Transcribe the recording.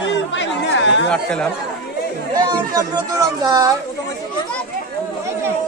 Video আটকালাম।